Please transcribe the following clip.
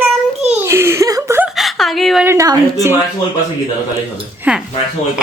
আগেই বলে নামছি। তুই মায়ের সঙ্গে ওই পাশে গিয়ে দাঁড়া, তাহলেই হবে। হ্যাঁ। মায়ের সঙ্গে ওই।